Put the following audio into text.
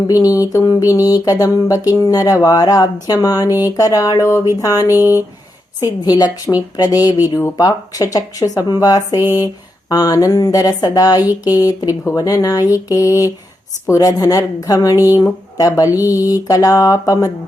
ಕುಂಬಿಣಿ ತುಂಬಿನಿ ಕದಂಬ ಕಿನ್ನರ ವಾರಾಧ್ಯಮಾನೆ ಕರಾಳೋ ವಿಧಾನೆ ಸಿದ್ಧಿಲಕ್ಷ್ಮೀಪ್ರದೇ ವಿರೂಪಾಕ್ಷಚಕ್ಷು ಸಂವಾಸೆ ಆನಂದರಸದಾಯಿಕೆ ತ್ರಿಭುವನನಾಯಿಕೆ ಸ್ಫುರಧನರ್ಘಮಣಿ ಮುಕ್ತ ಬಲೀಕಲಾಪ.